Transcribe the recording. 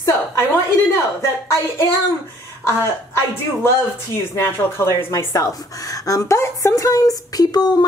So I want you to know that I do love to use natural colors myself, but sometimes people